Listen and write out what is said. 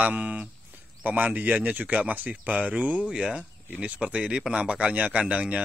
Pemandiannya juga masih baru ya. Ini seperti ini penampakannya kandangnya.